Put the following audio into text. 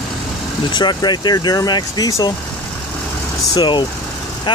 The truck right there, Duramax diesel. So.